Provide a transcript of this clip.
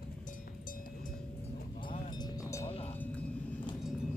Não vai, não rola.